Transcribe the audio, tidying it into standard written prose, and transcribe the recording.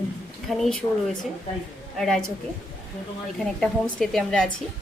এখানেই শো রয়েছে রায়চকে। এখানে একটা হোমস্টেতে আমরা আছি।